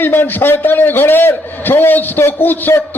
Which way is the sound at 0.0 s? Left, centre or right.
Left.